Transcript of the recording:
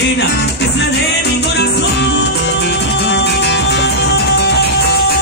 Es la de mi corazón.